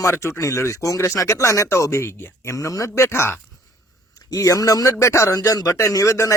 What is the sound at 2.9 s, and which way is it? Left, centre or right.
Speech, left.